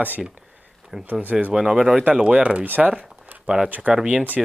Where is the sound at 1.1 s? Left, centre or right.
Right.